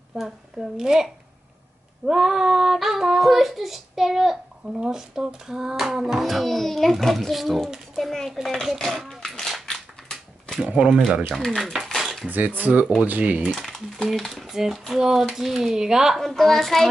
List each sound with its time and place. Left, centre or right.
0.2 s a child's voice: centre
9.2 s dog: centre
9.7 s typewriter: centre
10.6 s speech: right
11.4 s a child's voice: centre
12.3 s speech: right
13.6 s a child's voice: centre
14.5 s speech: centre
16.2 s a child's voice: centre